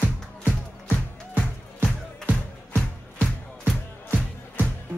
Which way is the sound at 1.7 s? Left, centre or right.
Right.